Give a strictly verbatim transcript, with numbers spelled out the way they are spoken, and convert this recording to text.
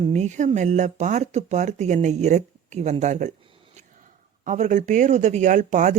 மிக மெல்ல பார்த்து பார்த்து என்னை இறக்கி வந்தார்கள். அவர்கள் பேருதவியால் பாது.